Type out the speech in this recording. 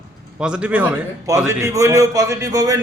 পজিটিভই হবে। পজিটিভ হলেও পজিটিভ হবে।